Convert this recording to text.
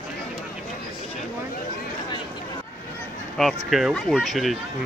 Адская очередь.